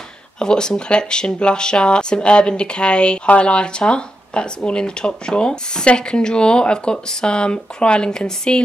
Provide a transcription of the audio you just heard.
I've got some Collection blusher, some Urban Decay highlighter. That's all in the top drawer. Second drawer, I've got some Kryolan concealer.